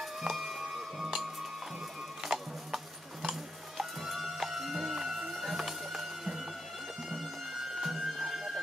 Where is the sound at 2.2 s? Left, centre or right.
Centre.